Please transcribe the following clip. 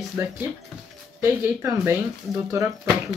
Esse daqui. Peguei também Dr. Octopus.